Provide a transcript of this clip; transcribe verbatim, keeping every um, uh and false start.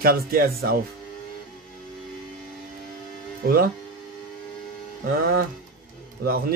Glaube, das D R S ist auf. Oder? Ah, oder auch nicht.